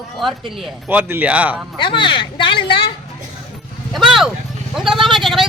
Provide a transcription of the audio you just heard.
போறது இல்லையே. போறது இல்லையா? ஏமா இந்த ஆள் இல்ல. ஏமா உங்களை தான் கேக்குறேன்.